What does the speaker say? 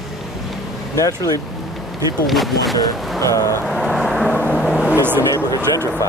Naturally, people would wonder, is the neighborhood gentrified?